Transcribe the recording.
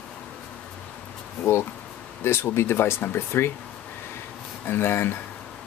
This will be device number 3, and then